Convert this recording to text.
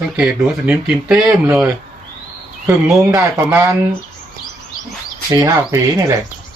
สังเกตดูสนิมกินเต็มเลย เพิ่งมุงได้ประมาณ 4-5 ปีนี่แหละ